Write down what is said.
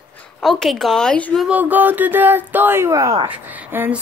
Okay guys, we will go to the Toy Rush and